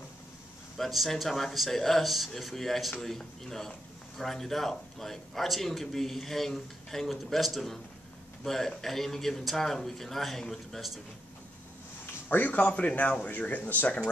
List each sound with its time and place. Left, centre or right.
0.7 s a man's voice: centre
12.3 s speech: left